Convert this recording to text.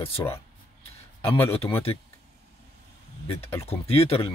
السرعة. اما الاوتوماتيك الكمبيوتر.